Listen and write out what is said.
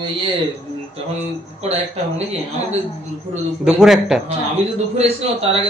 ইয়ে তখন কটা একটা হবে নাকি? আমাদের দুপুরে। দুপুর 1টা। হ্যাঁ, আমি তো দুপুরে এসেছিলাম, তার আগে।